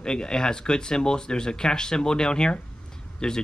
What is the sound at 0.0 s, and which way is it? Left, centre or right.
Speech, centre.